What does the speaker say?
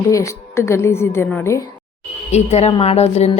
ಎಷ್ಟು ಗಲೀಜಿದೆ ನೋಡಿ. ಈ ಥರ ಮಾಡೋದ್ರಿಂದ.